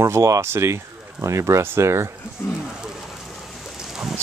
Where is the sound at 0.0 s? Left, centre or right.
Right.